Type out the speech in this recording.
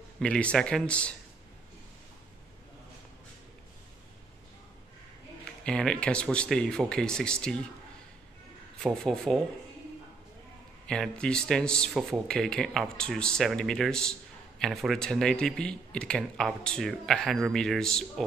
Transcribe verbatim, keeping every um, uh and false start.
milliseconds. And it can support the four K sixty, four four four, and distance for four K can up to seventy meters, and for the ten eighty p it can up to a hundred meters.